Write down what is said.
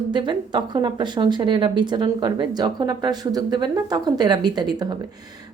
দেবেন তখন আপনার সংসারে এরা বিচরণ করবে, যখন আপনারা সুযোগ দেবেন না তখন তো এরা বিতাড়িত হবে।